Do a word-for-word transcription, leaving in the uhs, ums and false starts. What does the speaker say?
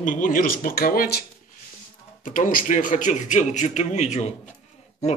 Его не распаковать, потому что я хотел сделать это видео. Вот.